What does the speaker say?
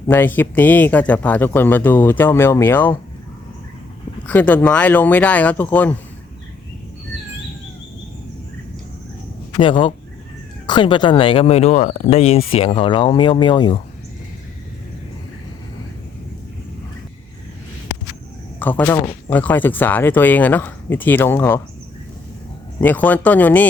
ในคลิปนี้ก็จะพาทุกคนมาดูเจ้าแมวเหมียว ขึ้นต้นไม้ลงไม่ได้ครับทุกคน เนี่ยเขาขึ้นไปตอนไหนก็ไม่รู้อะได้ยินเสียงเขาร้องเมียวเมียวอยู่ เขาก็ต้องค่อยๆศึกษาด้วยตัวเองอะเนาะวิธีลงเขาเนี่ยโคนต้นอยู่นี่